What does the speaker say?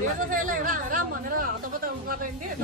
यसलाई राम भनेर हतपत गर्दैन थिएँ।